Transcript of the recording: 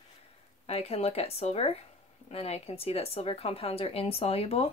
I can look at silver, and I can see that silver compounds are insoluble.